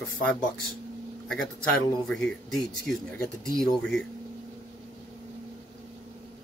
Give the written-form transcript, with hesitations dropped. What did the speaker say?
For $5. I got the title over here. Deed, excuse me. I got the deed over here.